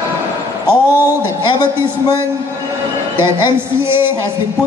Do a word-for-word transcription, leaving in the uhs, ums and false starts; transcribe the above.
All that advertisement that M C A has been put.